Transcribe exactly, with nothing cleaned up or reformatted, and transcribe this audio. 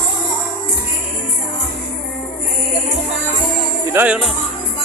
Ina yang na.